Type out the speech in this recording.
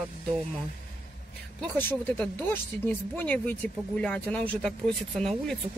Дома. Плохо, что вот этот дождь, и не с Боней выйти погулять. Она уже так просится на улицу.